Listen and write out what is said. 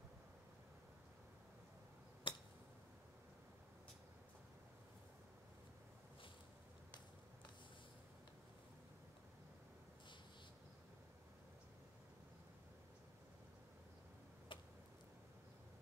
(no speech)